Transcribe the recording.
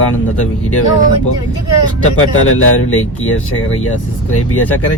അതാണ് ഇന്നത്തെ വീഡിയോ വരുന്നത്. അപ്പോൾ ഇഷ്ടപ്പെട്ടാൽ എല്ലാവരും ലൈക്ക് ചെയ്യുക, ഷെയർ ചെയ്യുക, സബ്സ്ക്രൈബ് ചെയ്യുക. ചക്കര.